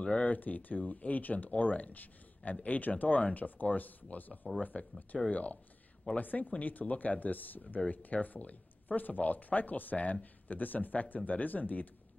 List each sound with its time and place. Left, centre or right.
0.2 s speech: left